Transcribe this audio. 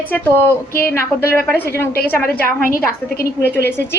তো কে নাকরদোলার ব্যাপারে সেজন্য উঠে গেছে, আমাদের যাওয়া হয়নি, রাস্তা থেকে নিয়ে ঘুরে চলে এসেছি।